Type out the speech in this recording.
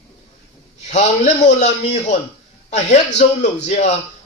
Lhang le mol a mihon ahet jou lou jeh a.